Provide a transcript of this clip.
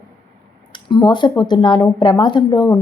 మోసపోతున్నాను, ప్రమాదంలో.